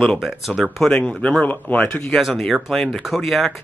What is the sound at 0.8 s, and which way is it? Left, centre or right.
Speech, centre.